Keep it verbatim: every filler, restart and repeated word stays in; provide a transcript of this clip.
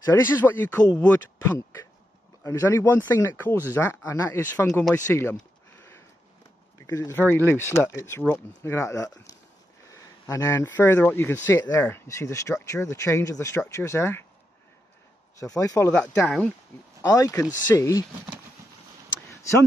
So this is what you call wood punk. And there's only one thing that causes that, and that is fungal mycelium. Because it's very loose, look, it's rotten. Look at that, look. And then further up, you can see it there. You see the structure, the change of the structures there. So if I follow that down, I can see some.